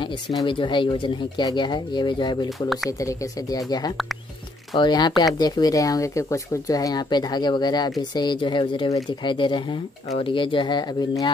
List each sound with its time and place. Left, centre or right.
0.4 s speech: centre
3.9 s speech: centre
4.7 s speech: centre